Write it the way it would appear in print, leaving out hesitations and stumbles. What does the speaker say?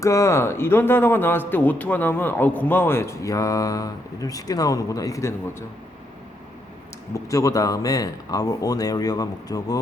그러니까 이런 단어가 나왔을 때 O2가 나오면 고마워해야죠. 이야, 좀 쉽게 나오는구나, 이렇게 되는 거죠. 목적어 다음에 our own area가 목적어.